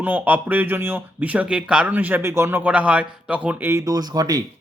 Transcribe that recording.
কোনো অপ্রয়োজনীয় বিষয়কে কারণ হিসাবে গণ্য করা হয়, তখন এই দোষ ঘটে।